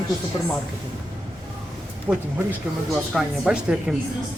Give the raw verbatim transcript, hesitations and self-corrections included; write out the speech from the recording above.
Супермаркету. Потім горішки в меду Асканія, бачите, яким.